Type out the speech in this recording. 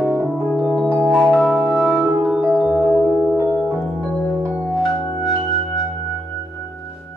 (no speech)